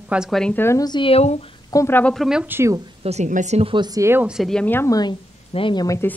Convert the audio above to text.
Quase 40 anos, e eu comprava para o meu tio. Então, assim, mas se não fosse eu, seria minha mãe, né? Minha mãe tem